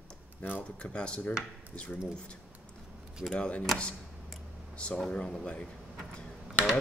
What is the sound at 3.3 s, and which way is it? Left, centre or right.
Speech, left.